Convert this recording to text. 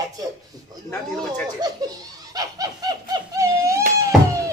நாட்டு வச்சாச்சு.